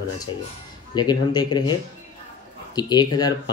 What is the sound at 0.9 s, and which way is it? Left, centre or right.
Speech, centre.